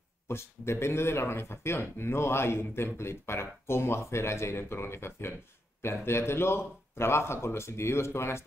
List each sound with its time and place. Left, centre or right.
0.3 s speech: left